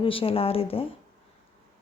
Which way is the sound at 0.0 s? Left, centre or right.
Left.